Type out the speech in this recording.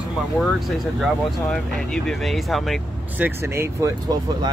For my work, so I said drive all the time, and you'd be amazed how many 6 and 8 foot, 12 foot ladders.